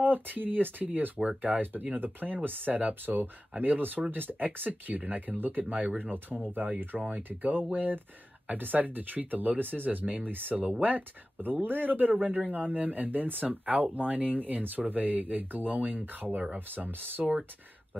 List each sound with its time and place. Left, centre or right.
0.0 s speech: right
7.0 s speech: right